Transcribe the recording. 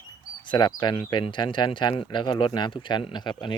สลับกันเป็นชั้นชั้นชั้นแล้วก็รดน้ำทุกชั้นนะครับอันนี้